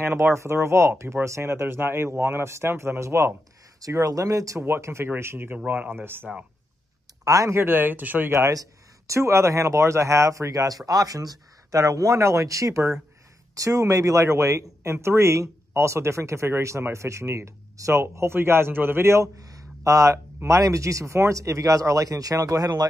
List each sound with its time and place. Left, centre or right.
0.0 s speech: right
3.8 s speech: right
4.6 s speech: right
7.2 s speech: right
7.5 s speech: right
8.3 s speech: right
19.3 s a sound: right
20.4 s speech: right